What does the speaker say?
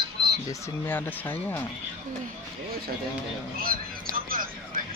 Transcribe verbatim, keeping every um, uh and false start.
Di sini ada saya. Iya.